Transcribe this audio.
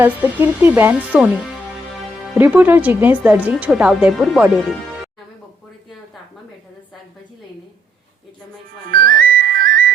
કીર્તિબેન સોની. Reporter Jignesh દરજી, છોટાઉદેપુર, બોડેલી. અમે બપોરે ત્યાં તાપમાં બેઠા હતા શાકભાજી લઈને, એટલામાં એક વાંદરો આવ્યો.